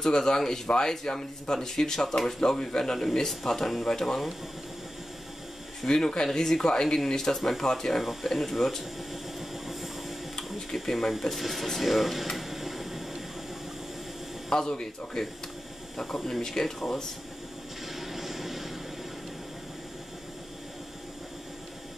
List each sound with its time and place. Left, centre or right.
0.0 s speech: centre
5.9 s speech: centre
8.0 s speech: centre
9.1 s vehicle: centre
10.3 s a sound: centre
11.1 s air conditioning: centre
14.5 s speech: centre
16.3 s speech: centre
17.8 s vehicle: centre